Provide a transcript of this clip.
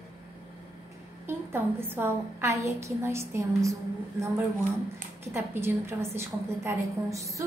Então, pessoal, aí aqui nós temos o number one, que tá pedindo para vocês completarem com.